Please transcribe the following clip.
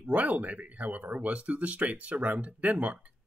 Royal Navy, however, was through the straits around Denmark.